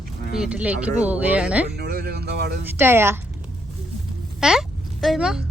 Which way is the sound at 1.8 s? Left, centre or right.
Right.